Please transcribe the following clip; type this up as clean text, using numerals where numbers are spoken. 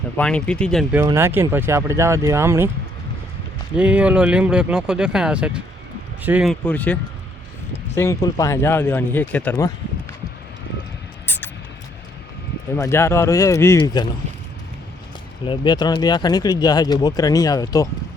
પાણી પીતી જાય ને ભેહું નાખીને પછી આપણે જવા દઈએ આમણી. એ ઓલો લીમડો એક નોખો દેખાય આ side swimming pool છે, સ્વિમિંગ પુલ પાસે જવા દેવાની છે ખેતરમાં. એમાં જારવાળું છે 20 વીઘાનો, એટલે 2-3 દી આખા નીકળી જ જાય જો બકરા નહીં આવે તો.